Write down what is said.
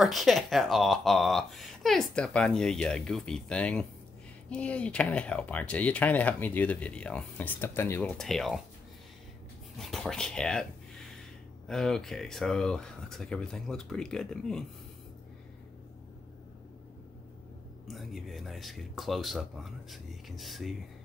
Cat. Aw, there's stuff on you, you goofy thing. Yeah, you're trying to help, aren't you? You're trying to help me do the video. I stepped on your little tail. Poor cat. Okay, so looks like everything looks pretty good to me. I'll give you a nice good close-up on it so you can see.